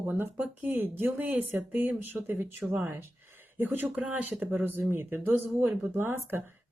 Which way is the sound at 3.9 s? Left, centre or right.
Centre.